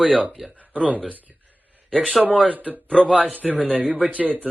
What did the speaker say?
Йоп'я, рунгарські. Якщо можете, пробачте мене, вибачайте.